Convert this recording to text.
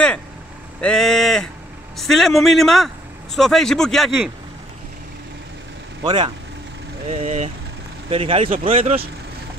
Στείλε μου μήνυμα στο Facebook, Άκη. Ωραία. Περιχαρής ο πρόεδρος.